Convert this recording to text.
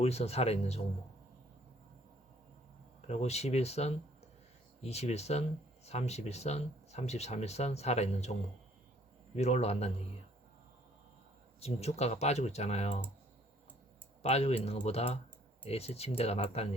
5일선 살아있는 종목. 그리고 11선, 21선, 31선, 33일선 살아있는 종목. 위로 올라간다는 얘기예요. 지금 주가가 빠지고 있잖아요. 빠지고 있는 것보다 S침대가 낫다는.